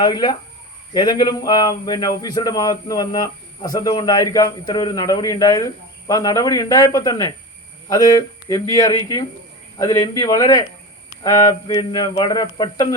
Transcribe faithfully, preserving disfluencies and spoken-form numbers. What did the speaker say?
ആകില്ല. ഏതെങ്കിലും ആ, പിന്നെ ഓഫീസറുടെ ഭാഗത്തു നിന്ന് വന്ന അശ്രദ്ധ കൊണ്ടായിരിക്കാം ഇത്തരം ഒരു നടപടി ഉണ്ടായത്. അപ്പോൾ ആ നടപടി ഉണ്ടായപ്പോൾ തന്നെ അത് എം പിയെ അറിയിക്കുകയും അതിൽ എം പി വളരെ ആ, പിന്നെ വളരെ പെട്ടെന്ന്.